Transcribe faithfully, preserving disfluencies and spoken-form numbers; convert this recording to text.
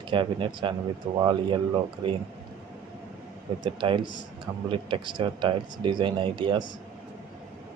Cabinets and with wall yellow green with tiles, complete texture tiles design ideas.